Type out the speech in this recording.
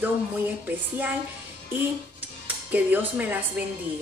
Dos muy especial y que Dios me las bendiga.